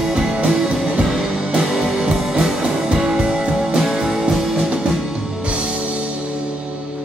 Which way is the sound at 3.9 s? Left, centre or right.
Centre.